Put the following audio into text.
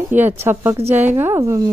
ये अच्छा पक जाएगा। अब हम